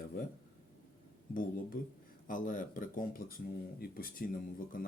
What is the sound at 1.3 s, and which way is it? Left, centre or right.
A man's voice, left.